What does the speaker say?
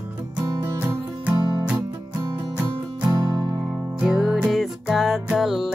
Judy's got the